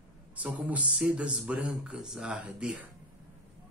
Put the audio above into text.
São como sedas brancas a arder.